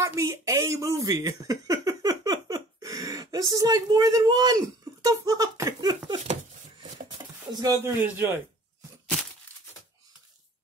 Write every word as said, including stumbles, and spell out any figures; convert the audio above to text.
Me a movie. This is like more than one. What the fuck? Let's go through this joint.